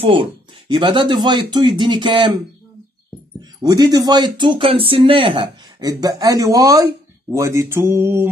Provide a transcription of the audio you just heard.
4. يبقى ده divide 2 يديني كام؟ ودي divide 2 كنسلناها، اتبقى لي y ودي 2.